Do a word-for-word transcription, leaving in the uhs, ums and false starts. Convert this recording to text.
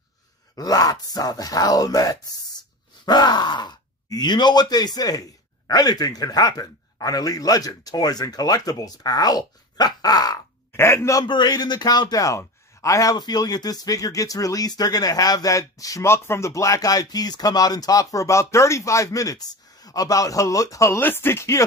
Lots of helmets. Ah! You know what they say. Anything can happen on Elite Legend Toys and Collectibles, pal. Ha ha! At number eight in the countdown, I have a feeling if this figure gets released, they're gonna have that schmuck from the Black Eyed Peas come out and talk for about thirty-five minutes about hol- holistic healing.